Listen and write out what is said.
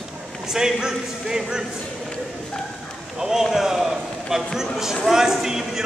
Same groups, same groups. I want my group with Shiraz's team to get